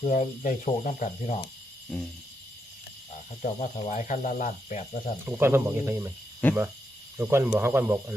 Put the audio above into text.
พื่อได้โชคนำกันพี่น้อง เขาเจ้ามาถวายคันละล้านแปดว่าซั่น ทุกคนเพิ่นบอกยังไงไหมเห็นบ่ทุกคนบอกเขาก่อนบอก